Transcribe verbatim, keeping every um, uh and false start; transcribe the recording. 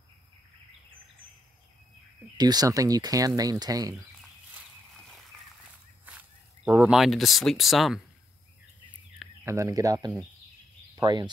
Do something you can maintain. We're reminded to sleep some and then get up and pray and